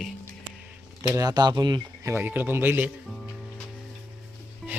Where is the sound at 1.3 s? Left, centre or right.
Right.